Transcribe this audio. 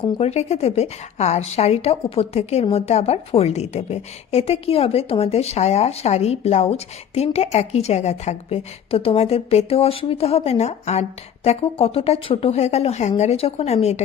করে রেখে দেবে, আর শাড়িটা উপর থেকে এর মধ্যে আবার ফোল্ড দিয়ে দেবে। এতে কি হবে, তোমাদের সায়া, শাড়ি, ব্লাউজ তিনটে একই জায়গায় থাকবে, তো তোমাদের পেতেও অসুবিধা হবে না। আর দেখো কতটা ছোট হয়ে গেল হ্যাঙ্গারে যখন আমি এটা।